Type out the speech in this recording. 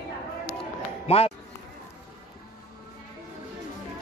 Ma.